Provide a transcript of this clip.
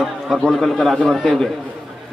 और बॉल को लेकर आगे बढ़ते हुए।